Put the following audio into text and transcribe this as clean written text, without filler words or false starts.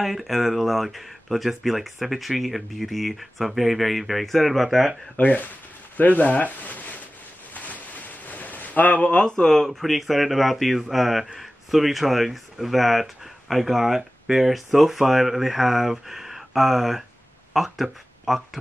And then they'll just be like symmetry and beauty. So I'm very, very, very excited about that. Okay, so there's that. I'm also pretty excited about these swimming trunks that I got. They're so fun. They have octopi.